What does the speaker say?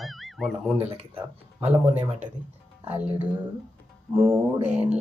మొన్న 3 నెలల క్రితం. మళ్ళీ మొన్న ఏమంటది, అల్లుడు 3 ఏళ్ళ.